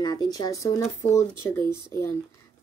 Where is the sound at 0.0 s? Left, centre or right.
Centre.